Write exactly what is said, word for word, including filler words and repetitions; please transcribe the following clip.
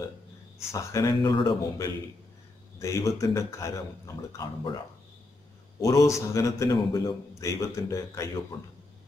സഹനങ്ങളുടെ മുമ്പിൽ ദൈവത്തിന്റെ കരം നമ്മൾ കാണുമ്പോഴാണ്. ഓരോ സഹനത്തിന് മുമ്പിലും ദൈവത്തിന്റെ കയ്യൊപ്പുണ്ട്.